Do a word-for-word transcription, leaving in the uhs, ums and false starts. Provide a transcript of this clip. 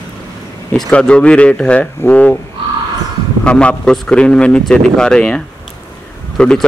इसका जो भी रेट है वो हम आपको स्क्रीन में नीचे दिखा रहे हैं। थोड़ी।